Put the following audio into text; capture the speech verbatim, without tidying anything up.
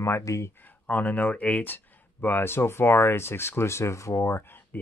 Might be on the Note eight, but so far it's exclusive for the